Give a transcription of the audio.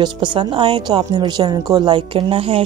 पसंद आए तो आपने मेरे चैनल को लाइक करना है,